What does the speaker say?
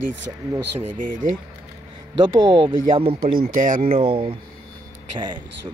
Non se ne vede. Dopo vediamo un po' l'interno, cioè.